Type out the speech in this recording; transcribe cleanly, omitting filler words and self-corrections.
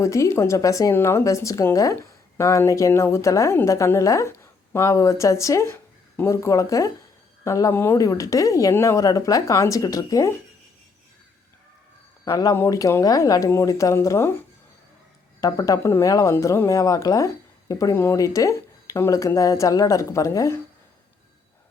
ஊற்றி கொஞ்சம் பிசையணுன்னாலும் பிசைஞ்சுக்கோங்க. நான் இன்றைக்கி எண்ணெய் ஊற்றலை. இந்த கண்ணில் மாவு வச்சாச்சு. முறுக்கு உலக்கு நல்லா மூடி விட்டுட்டு எண்ணெய் ஒரு அடுப்பில் காஞ்சிக்கிட்டு இருக்கு. நல்லா மூடிக்கோங்க, இல்லாட்டி மூடி திறந்துடும், டப்பு டப்புன்னு மேலே வந்துடும் மேவாக்கில். இப்படி மூடிட்டு நம்மளுக்கு இந்த சல்லடை இருக்குது பாருங்கள்.